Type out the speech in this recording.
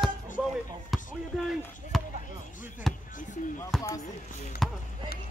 What you doing?